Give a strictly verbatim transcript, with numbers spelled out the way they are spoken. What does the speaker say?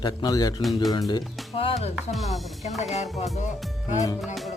Technology ఎట్లుంది చూడండి. పోదు సున్నం అసలు కింద కారిపోదు, కారిపోయినా కూడా.